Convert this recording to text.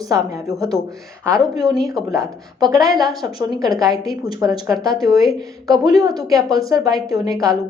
સામે આવ્યો હતો. આરોપીઓની કબૂલાત. પકડાયેલા શખ્સોની કડકાઈથી પૂછપરછ કરતા તેઓએ કબૂલ્યું હતું કે આ પલ્સર બાઇક તેઓને કાલુ.